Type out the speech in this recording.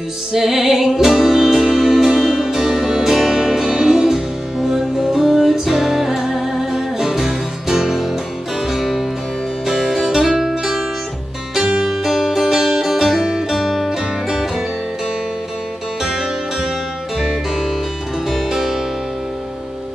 Sing ooh, one more time.